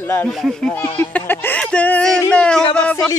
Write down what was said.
Demain, on va voir.